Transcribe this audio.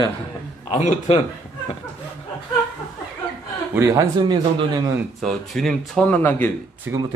아무튼 우리 한승민 성도님은 저 주님 처음 만난 게 지금부터.